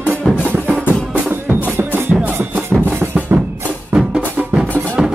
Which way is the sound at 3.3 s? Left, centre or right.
Right.